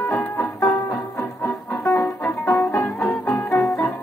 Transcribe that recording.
(no speech)